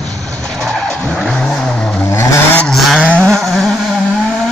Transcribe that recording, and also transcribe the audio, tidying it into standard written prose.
(no speech)